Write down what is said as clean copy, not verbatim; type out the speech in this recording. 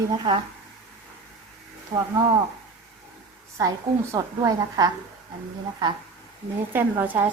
นะคะ ถั่วงอก ใส่กุ้งสดด้วยนะคะ อันนี้นะคะนี้เส้นเราใช้